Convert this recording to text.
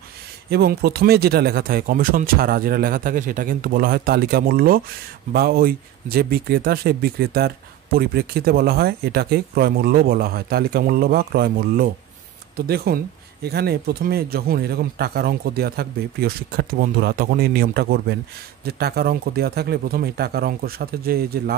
এবং প্রথমে যেটা লেখা থাকে, কমিশন ছাড়া যেটা লেখা থাকে, সেটা কিন্তু বলা হয় তালিকা মূল্য, বা ওই যে বিক্রেতা সেই বিক্রেতার পরিপ্রেক্ষিতে বলা হয় এটাকে ক্রয় মূল্য বলা হয়, তালিকা মূল্য বা ক্রয় মূল্য। তো দেখুন, এখানে প্রথমে যখন এরকম টাকার অঙ্ক দেওয়া থাকবে প্রিয় শিক্ষার্থী বন্ধুরা, তখন এই নিয়মটা করবেন যে টাকার অঙ্ক দেওয়া থাকলে প্রথমে টাকার অঙ্কর সাথে যে এই যে লাভ।